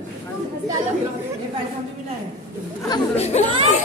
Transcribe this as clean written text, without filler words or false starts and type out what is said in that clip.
ये पैसा भी मिला है।